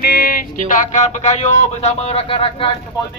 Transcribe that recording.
Ini kita akan berkayuh bersama rakan-rakan.